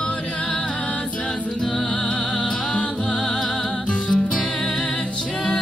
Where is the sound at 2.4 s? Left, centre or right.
Left.